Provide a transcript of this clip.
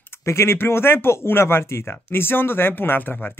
Perché nel primo tempo una partita, nel secondo tempo un'altra partita.